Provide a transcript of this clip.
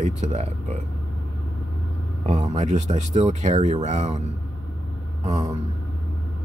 To that, but I still carry around.